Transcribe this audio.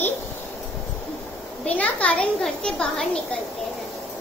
बिना कारण घर से बाहर निकलते हैं।